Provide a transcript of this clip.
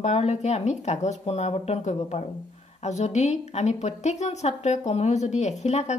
বাৰলৈকে আমি কাগজ পুনৰাৱৰ্তন কৰিব পাৰোঁ। আৰু যদি আমি প্ৰত্যেকজন ছাত্ৰই কমেও যদি এখিলা।